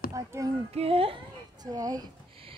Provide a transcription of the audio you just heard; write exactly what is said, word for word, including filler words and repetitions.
I'm doing good today.